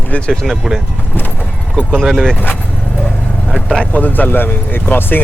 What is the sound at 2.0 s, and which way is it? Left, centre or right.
Speech, centre.